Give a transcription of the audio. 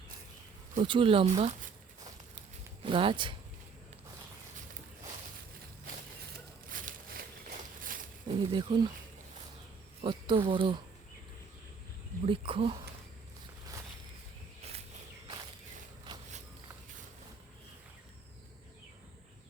প্রচুর লম্বা গাছ। এই দেখুন কত বড় বৃক্ষ।